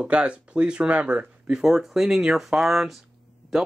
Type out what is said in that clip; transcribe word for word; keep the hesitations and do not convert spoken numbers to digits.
Guys, please remember, before cleaning your firearms, double